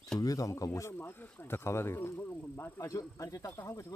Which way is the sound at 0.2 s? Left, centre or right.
Left.